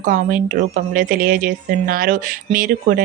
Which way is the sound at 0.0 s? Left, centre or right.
Right.